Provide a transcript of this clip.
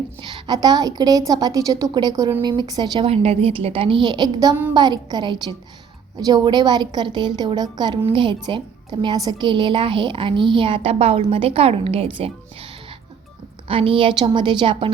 आता इकडे चपातीचे तुकडे करून मी मिक्सरच्या भांड्यात घेतलेत आणि हे एकदम बारीक करायचेत, जेवढे बारीक करता येईल तेवढं करून घ्यायचे. तर मी असं केलेलं आहे आणि हे आता बाउलमध्ये काढून घ्यायचे. आणि याच्यामध्ये जे आपण